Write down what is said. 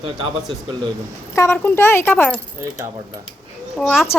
Cover change করলে হইব। Cover কোনটা? এই কাভার? এই কাভারটা। ও আচ্ছা।